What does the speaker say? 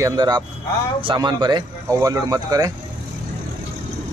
के अंदर आप सामान भरे, ओवरलोड मत करें।